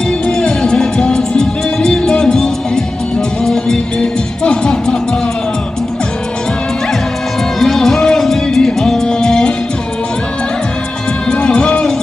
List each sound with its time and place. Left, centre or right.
0.3 s music: centre
7.6 s music: centre
11.2 s music: left